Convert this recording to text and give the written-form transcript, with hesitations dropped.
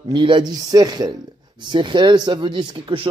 Mais il a dit Sechel. Sechel, ça veut dire quelque chose.